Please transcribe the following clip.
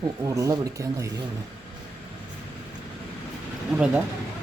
ഉരുള പിടിക്കാൻ കഴിയുള്ളൂ. അപ്പോൾ ഇതാ.